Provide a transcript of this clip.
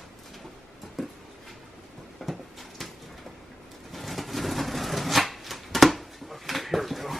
Okay, here we go.